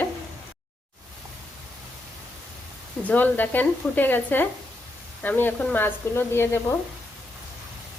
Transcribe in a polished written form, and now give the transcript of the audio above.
ঝোল দেখেন ফুটে গেছে। আমি এখন মাছগুলো দিয়ে দেব।